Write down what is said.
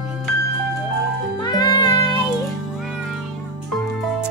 Bye!